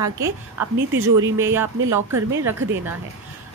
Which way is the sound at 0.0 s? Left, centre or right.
Centre.